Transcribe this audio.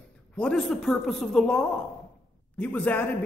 What is the purpose of the law? It was added.